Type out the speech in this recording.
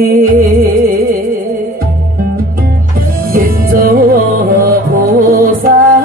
愿做菩萨。